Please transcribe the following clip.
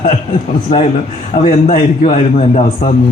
മനസ്സിലായല്ലോ. അപ്പോൾ എന്തായിരിക്കുമായിരുന്നു എന്റെ അവസ്ഥ എന്ന്.